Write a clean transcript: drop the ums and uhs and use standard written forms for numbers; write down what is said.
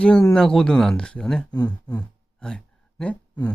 純なことなんですよね。うん、うん。はい。ね。うん。